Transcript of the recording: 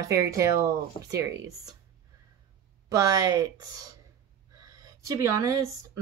Fairytale series. But to be honest,